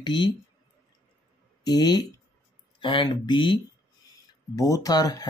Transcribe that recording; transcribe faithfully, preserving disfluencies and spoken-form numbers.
A and B both are.